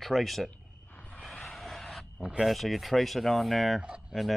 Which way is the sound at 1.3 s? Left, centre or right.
Centre.